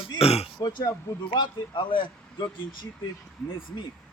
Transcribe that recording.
Почав будувати, але докінчити не зміг.